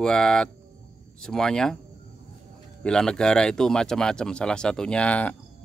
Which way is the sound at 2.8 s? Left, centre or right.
Centre.